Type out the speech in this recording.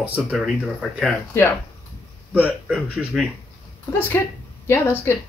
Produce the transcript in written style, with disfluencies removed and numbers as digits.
I'll sit there and eat them if I can. Yeah. But, oh, excuse me. But that's good. Yeah, that's good.